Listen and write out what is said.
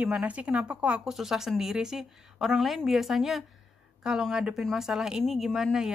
Gimana sih, kenapa kok aku susah sendiri sih? Orang lain biasanya kalau ngadepin masalah ini gimana ya?